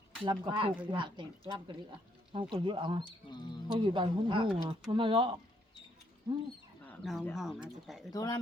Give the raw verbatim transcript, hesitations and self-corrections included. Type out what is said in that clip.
ลำกระพุก อยากแต่ลำกระเดือ เขาก็เยอะอ่ะเขาอยู่บ้านหุ่นหัวมันมาเลาะ น้องห้องอาจจะแต่ ตัว